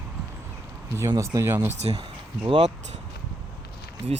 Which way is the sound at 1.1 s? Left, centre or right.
Right.